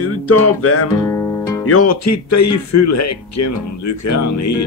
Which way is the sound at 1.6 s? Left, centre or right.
Left.